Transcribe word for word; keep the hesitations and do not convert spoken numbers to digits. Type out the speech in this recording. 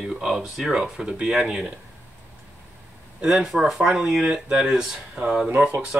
Of zero for the B N unit. And then for our final unit, that is uh, the Norfolk Southern.